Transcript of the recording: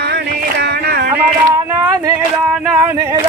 தானே தானே.